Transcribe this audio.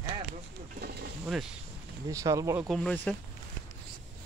বিশাল বড় কুমড়ো হয়েছে।